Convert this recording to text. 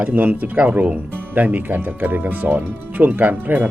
จำนวน 19 โรง ได้มีการจัดการเรียนการสอนช่วงการแพร่ระ